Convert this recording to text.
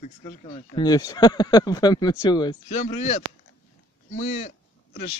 Так скажи, когда начать. Не, все, началось. Всем привет! Мы решили.